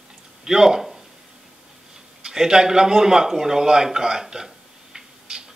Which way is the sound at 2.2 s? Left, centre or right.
Centre.